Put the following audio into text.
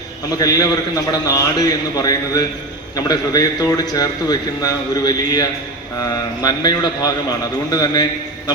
നമുക്കെല്ലാവർക്കും നമ്മുടെ നാട് എന്ന് പറയുന്നത് നമ്മുടെ ഹൃദയത്തോട് ചേർത്ത് വയ്ക്കുന്ന ഒരു വലിയ നന്മയുടെ ഭാഗമാണ്. അതുകൊണ്ട് തന്നെ.